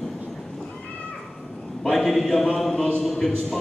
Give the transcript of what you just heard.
Pai querido e amado, nós não temos